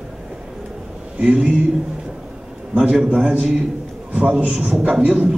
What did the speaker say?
Ele, na verdade, faz um sufocamento.